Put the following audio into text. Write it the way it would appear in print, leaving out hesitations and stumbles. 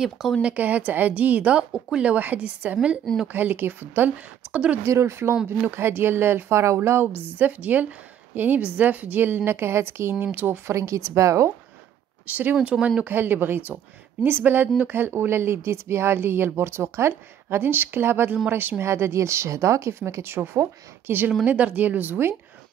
يبقاو النكهات عديدة وكل واحد يستعمل النكهة اللي كيفضل. تقدروا ديروا ال flan بالنكهه ديال الفراوله وبزاف ديال يعني بزاف ديال النكهات كاينين متوفرين كيتباعوا، شريو نتوما النكهة اللي بغيتو. بالنسبة لهاد النكهة الأولى اللي بديت بها اللي هي البرتقال، غادي نشكلها بهذا المريشم هذا ديال الشهده كيف ما كتشوفوا، كيجي المنظر ديالو زوين.